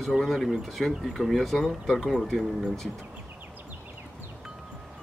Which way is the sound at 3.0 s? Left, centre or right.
Right.